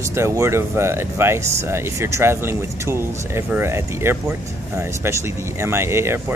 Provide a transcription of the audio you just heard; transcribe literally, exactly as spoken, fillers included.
Just a word of uh, advice, uh, if you're traveling with tools ever at the airport, uh, especially the M I A airport,